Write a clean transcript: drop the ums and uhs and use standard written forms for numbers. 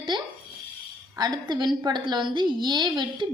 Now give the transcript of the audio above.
அடுத்து வென் படத்தில் வந்து ஏ வெட்டு.